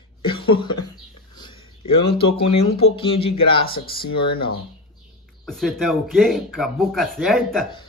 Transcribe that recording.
Eu não tô com nenhum pouquinho de graça com o senhor, não. Você tá o quê? Com a boca certa?